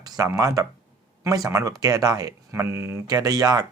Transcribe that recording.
สามารถแบบ ไม่สามารถแบบแก้ได้ มันแก้ได้ยาก